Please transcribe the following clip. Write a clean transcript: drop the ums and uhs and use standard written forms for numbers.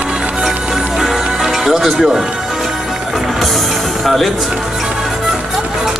Grattis Björn! Härligt.